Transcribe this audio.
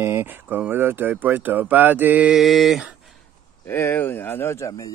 Como yo estoy puesto para ti. Una noche me.